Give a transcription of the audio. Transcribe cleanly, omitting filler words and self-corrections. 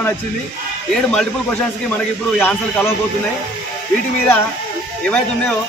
నచ్చింది. 7 మల్టిపుల్ క్వశ్చన్స్కి మనకి ఇప్పుడు ఈ ఆన్సర్లు కలవబోతున్నాయి. వీటి మీద ఏవైతే ఉన్నాయో.